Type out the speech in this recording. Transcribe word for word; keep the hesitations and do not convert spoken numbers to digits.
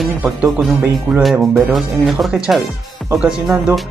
Impactó con un vehículo de bomberos en el Jorge Chávez, ocasionando